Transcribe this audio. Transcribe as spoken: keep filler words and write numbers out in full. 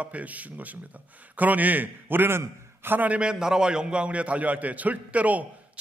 주신 것입니다. 그러니 우리는 하나님의 나라와 영광을 위해 달려갈 때 절대로